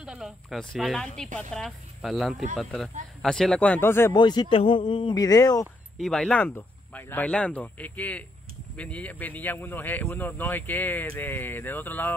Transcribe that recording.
Así es. Para adelante y para atrás. Para adelante y para atrás. Así es la cosa. Entonces vos hiciste un video y bailando. Bailando. Es que venían unos no sé qué del otro lado.